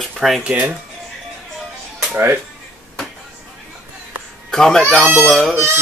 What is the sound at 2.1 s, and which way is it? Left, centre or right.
Speech, right.